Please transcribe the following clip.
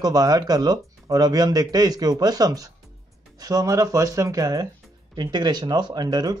को बाहर कर लो और अभी हम देखते हैं इसके ऊपर सम्स। सो हमारा फर्स्ट सम क्या है, integration of under root.